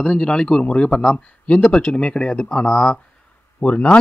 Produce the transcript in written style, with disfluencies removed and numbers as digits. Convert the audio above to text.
15 நாளைக்கு ஒரு முறையோ பண்ணால் எந்த பிரச்சனையுமே கிடையாது. ஆனால் ஒரு நாளைக்கு